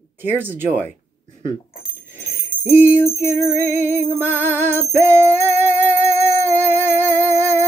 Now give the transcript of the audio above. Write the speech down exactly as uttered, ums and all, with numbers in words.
Tears of joy. You can ring my bell.